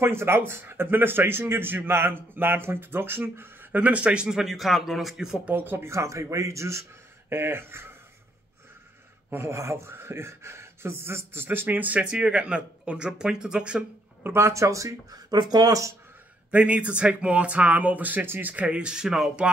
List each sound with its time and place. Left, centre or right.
0.0 s speech: right; by 5.4 s centre
5.5 s speech: right
5.9 s speech: right
7.2 s speech: right
9.3 s speech: right
9.6 s speech: right; by 13.8 s centre
14.2 s speech: right
16.4 s speech: right
18.5 s speech: right